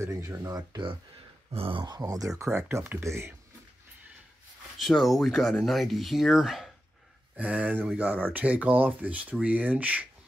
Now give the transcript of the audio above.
Fittings are not all they're cracked up to be. So we've got a 90 here, and then we got our takeoff is 3 inch.